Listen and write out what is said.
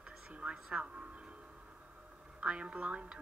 To see myself. I am blind to